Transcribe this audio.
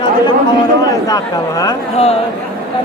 হ্যাঁ।